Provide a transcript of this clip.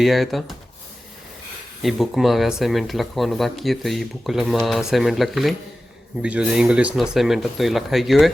આવ્યા હતા. એ બુકમાં હવે અસાઇનમેન્ટ લખવાનું બાકી તો એ બુકમાં અસાઇનમેન્ટ લખી લઈ. બીજો જે ઇંગ્લિશનો અસાઇનમેન્ટ હતો એ લખાઈ ગયો.